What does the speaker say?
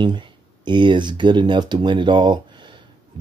Is good enough to win it all.